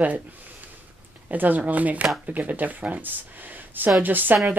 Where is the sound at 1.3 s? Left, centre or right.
Right.